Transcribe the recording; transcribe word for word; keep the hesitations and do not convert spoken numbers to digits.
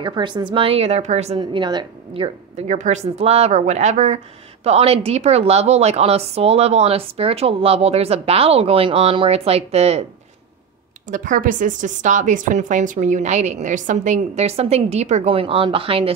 Your person's money or their person, you know, their, your, your person's love or whatever. But on a deeper level, like on a soul level, on a spiritual level, there's a battle going on where it's like the, the purpose is to stop these twin flames from uniting. There's something, there's something deeper going on behind the